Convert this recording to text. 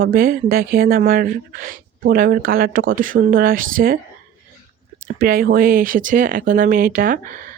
হবে। দেখেন আমার পোলাওয়ের কালারটা কত সুন্দর আসছে, প্রায় হয়ে এসেছে। এখন আমি এটা